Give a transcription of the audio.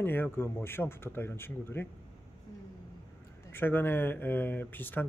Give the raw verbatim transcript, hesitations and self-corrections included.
이에요. 그 뭐 시험 붙었다 이런 친구들이. 음, 네. 최근에 에, 비슷한.